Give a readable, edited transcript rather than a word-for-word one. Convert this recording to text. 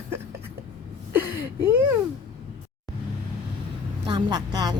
ตามหลักการ